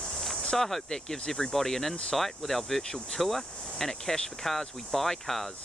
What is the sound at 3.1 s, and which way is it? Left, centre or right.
Speech, centre.